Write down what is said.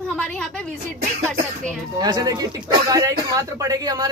हमारे यहाँ पे विजिट भी कर सकते हैं। ऐसे देखिए टिकटॉक आ जाएगी, मात्र पड़ेगी हमारे।